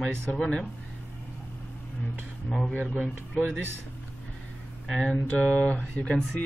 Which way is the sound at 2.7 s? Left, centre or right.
Left.